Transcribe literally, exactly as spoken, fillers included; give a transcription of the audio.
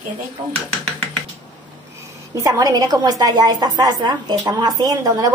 Quedé con... Mis amores, miren cómo está ya esta salsa que estamos haciendo. No le